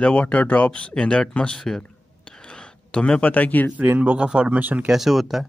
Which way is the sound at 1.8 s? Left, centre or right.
Centre.